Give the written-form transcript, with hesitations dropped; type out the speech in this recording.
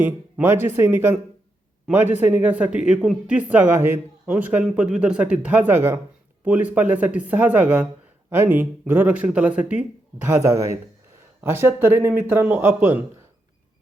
माजी सैनिकांसाठी एकूण 30 जागा आहेत. अंशकालीन पदवीधरसाठी 10 जागा, पोलीस पाल्यासाठी 6 जागा आणि गृहरक्षक दलासाठी 10 जागा आहेत. अशा तऱ्हेने मित्रांनो, आपण.